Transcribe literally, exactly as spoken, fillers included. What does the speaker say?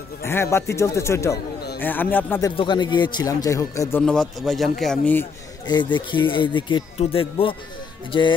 হ্যাঁ, বাতি জ্বলতেছে ওইটাও। আমি আপনাদের দোকানে গিয়েছিলাম। যাই হোক, ধন্যবাদ ভাইজানকে। আমি এই দেখি, এইদিকে একটু দেখব যে।